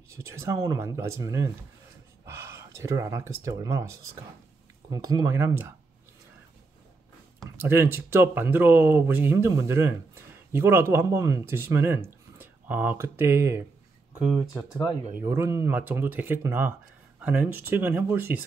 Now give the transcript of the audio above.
최상으로 맞으면은 재료를 안 아꼈을 때 얼마나 맛있었을까, 그건 궁금하긴 합니다. 어쨌든 직접 만들어 보시기 힘든 분들은 이거라도 한번 드시면은 아, 그때 그 디저트가 요런 맛 정도 됐겠구나 하는 추측은 해볼 수 있을.